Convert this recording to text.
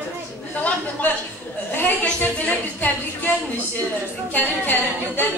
Və həqiqətən belə bir təbrik gəlmiş Kərim Kərimlidən.